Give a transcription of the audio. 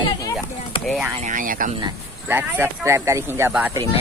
ए आने आया कम ना लाइक सब्सक्राइब करी खींचा बातरी में।